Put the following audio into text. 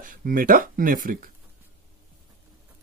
Metanephric.